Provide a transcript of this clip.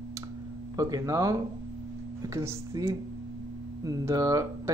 Okay, now you can see the